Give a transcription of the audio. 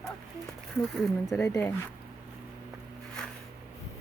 ลูกอื่นมันจะได้แดง